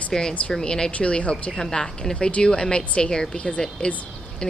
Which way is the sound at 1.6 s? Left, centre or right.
Centre.